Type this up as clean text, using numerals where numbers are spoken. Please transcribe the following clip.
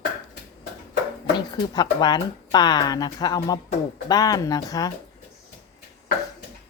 อันนี้คือผักหวานป่านะคะ เอามาปลูกบ้านนะคะ